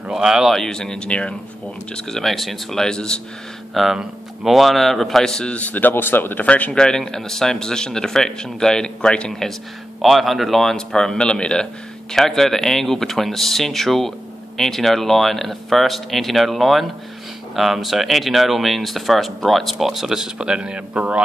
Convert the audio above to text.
I like using engineering form just because it makes sense for lasers. Moana replaces the double slit with a diffraction grating in the same position. The diffraction grating has 500 lines per millimeter. Calculate the angle between the central antinodal line and the first antinodal line. So antinodal means the first bright spot. So let's just put that in there, bright.